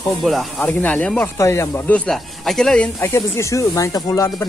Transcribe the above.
Xo'p, bo'lar. Originali ham bor, Xitoyi ham bor. Do'stlar, akalar, endi aka bizga shu magnitofonlarni bir